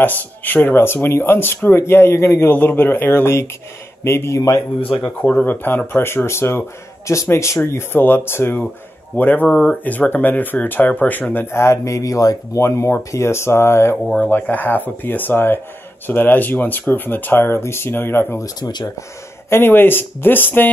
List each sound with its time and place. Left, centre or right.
0.0 s speech: left
2.5 s speech: left
5.0 s speech: left
9.1 s speech: left
9.5 s speech: centre
9.8 s speech: left
11.5 s speech: left
12.6 s speech: left
14.2 s speech: left
18.4 s speech: left
19.5 s speech: left